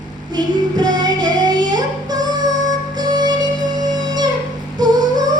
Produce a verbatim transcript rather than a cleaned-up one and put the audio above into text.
നിൻ പ്രണയപ്പാക്കണിഞ്ഞ.